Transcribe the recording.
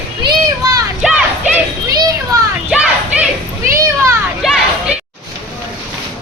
We want justice. We want justice. We want justice.